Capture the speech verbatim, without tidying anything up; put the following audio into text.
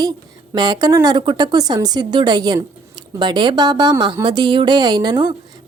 మేకను నరుకుటకు సంసిద్ధుడయ్యెను. బడే బాబా మహమ్మదీయుడే అయినను.